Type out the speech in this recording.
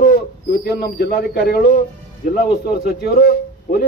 ಇವತ್ತೇನು ನಮ್ಮ ಜಿಲ್ಲಾಧಿಕಾರಿಗಳು, ಜಿಲ್ಲಾ ಉಸ್ತುವಾರಿ ಸಚಿವರು, ಪೊಲೀಸ್.